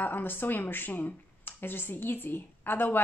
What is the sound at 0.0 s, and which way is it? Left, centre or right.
Speech, left.